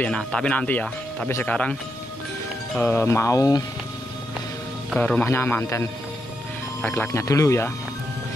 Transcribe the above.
Ya, nah, tapi nanti ya. Tapi sekarang mau ke rumahnya manten laki-lakinya dulu ya.